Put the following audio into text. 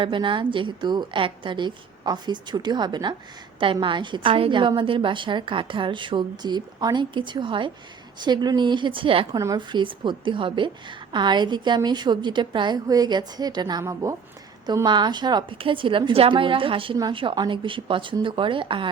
পারবে না, যেহেতু 1 তারিখ অফিস ছুটি হবে না, তাই মা এসেছে। আর এগুলো আমাদের বাসার কাঁঠাল, সবজি অনেক কিছু হয়, সেগুলো নিয়ে এসেছে। এখন আমার ফ্রিজ ভর্তি হবে। আর এদিকে আমি সবজিটা প্রায় হয়ে গেছে, এটা নামাবো। তো মা আসার অপেক্ষায় ছিলাম। জামাইরা হাঁসের মাংস অনেক বেশি পছন্দ করে। আর